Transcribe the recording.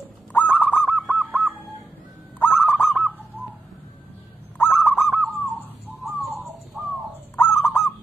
(no speech)